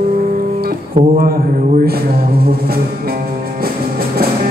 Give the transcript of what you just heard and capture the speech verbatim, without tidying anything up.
Oh, I wish I was.